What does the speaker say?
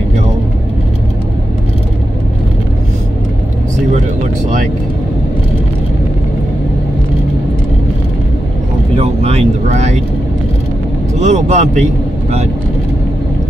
Go see what it looks like. Hope you don't mind the ride. It's a little bumpy, but